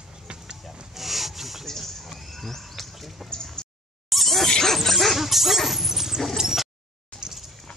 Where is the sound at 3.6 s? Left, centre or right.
Left.